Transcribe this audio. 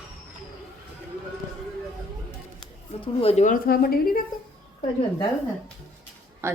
થોડું અજવાળું થવા માંડ્યું નહીં લાગતું? હજુ અંધારું ને.